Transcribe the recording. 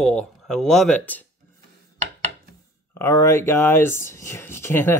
I love it. All right, guys, you can't